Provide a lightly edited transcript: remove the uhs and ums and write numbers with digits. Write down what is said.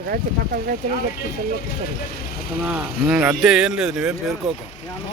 రైతు పక్కన రైతులు చెప్తే సెల్లకిస్తారు. అంతే, ఏం లేదు, నువ్వేం పేర్కోకు.